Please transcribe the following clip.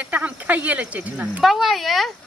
एकटा हम खाइए लै छियै। बौआ ये।